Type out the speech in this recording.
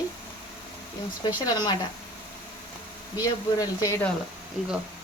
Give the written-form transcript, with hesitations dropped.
ఏం స్పెషల్ అనమాట బియ్యం బూరెలు చేయడంలో. ఇంకో.